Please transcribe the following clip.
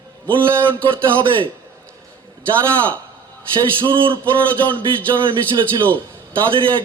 মূল্যায়ন করতে হবে। যারা সেই শুরুর 15 জন 20 জনের মিছিলে ছিল তাদেরই।